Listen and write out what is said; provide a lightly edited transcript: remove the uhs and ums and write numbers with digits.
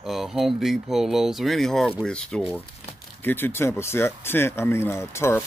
Home Depot, Lowe's, or any hardware store. Get your timber. See, tarp.